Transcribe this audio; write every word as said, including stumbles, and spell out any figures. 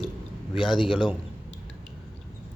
வியாதிகளும்.